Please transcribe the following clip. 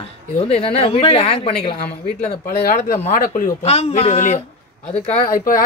இது வந்து என்னன்னா வீட்டில் ஹேங் பண்ணிக்கலாம். ஆமாம், வீட்டில் அந்த பழைய காலத்தில் மாடக்குழி வைப்போம் வீடு வெளியே. அதுக்காக இப்போ.